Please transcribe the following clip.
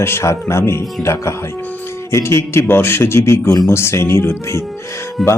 শাক নামে ডাকা হয়। এটি একটি বর্ষজীবী গুল্ম শ্রেণীর উদ্ভিদ।